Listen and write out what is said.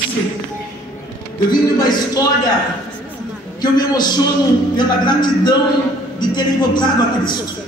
Eu vim de uma história que eu me emociono pela gratidão de ter encontrado a Cristo.